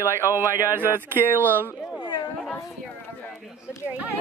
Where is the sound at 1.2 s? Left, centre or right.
Left.